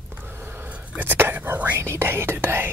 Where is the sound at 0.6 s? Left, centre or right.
Right.